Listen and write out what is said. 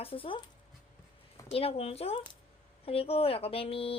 수수, 인어공주, 그리고 이거 매미.